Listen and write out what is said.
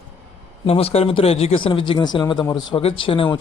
નમસ્કાર મિત્રો, education with Jignesh ચેનલમાં તમારું સ્વાગત છે અને હું